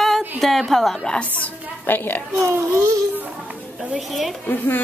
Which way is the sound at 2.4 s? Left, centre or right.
Right.